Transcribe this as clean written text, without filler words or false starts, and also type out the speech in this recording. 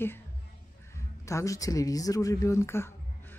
Также телевизор у ребенка.